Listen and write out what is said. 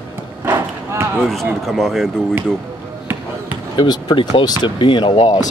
Really just need to come out here and do what we do. It was pretty close to being a loss.